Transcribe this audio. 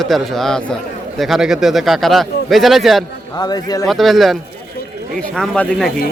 1300। আচ্ছা, এখানে কিন্তু কাকারা বেঁচে লাইছেন? কত বেচলেন? এই সাংবাদিক নাকি?